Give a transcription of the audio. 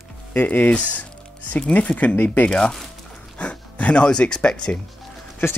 It is significantly bigger than I was expecting. Just